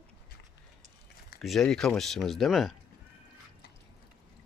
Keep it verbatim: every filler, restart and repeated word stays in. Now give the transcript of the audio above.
Güzel yıkamışsınız, değil mi?